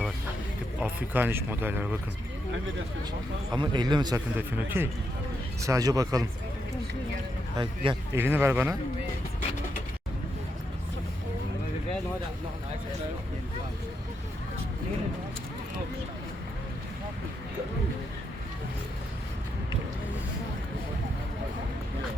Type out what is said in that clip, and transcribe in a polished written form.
Var. Hep Afrikanisch modeller bakın. Ama elleme sakın Defne, okey? Sadece bakalım. Hadi gel, elini ver bana. Aber wir werden heute noch ein Eis essen auf jeden Fall.